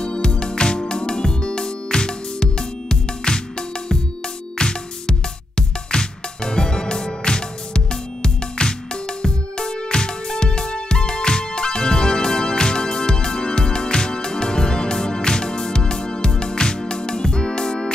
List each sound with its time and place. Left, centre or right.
0.0 s music: left
4.6 s music: left